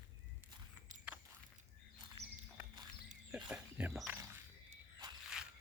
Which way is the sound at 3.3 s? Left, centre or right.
Centre.